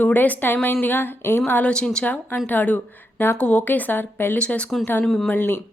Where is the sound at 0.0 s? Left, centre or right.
Left.